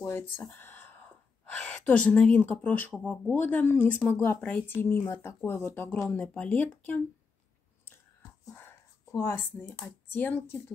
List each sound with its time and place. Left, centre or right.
0.0 s a sound: left
0.6 s gasp: left
3.3 s speech: left
4.8 s speech: left
6.1 s speech: centre
8.5 s speech: left